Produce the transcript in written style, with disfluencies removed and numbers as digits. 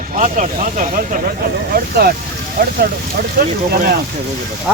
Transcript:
65, 66, 67, 68, 68, 68, 68 રૂપિયા.